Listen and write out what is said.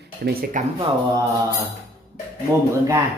Thì mình sẽ cắm vào mồm của con gà.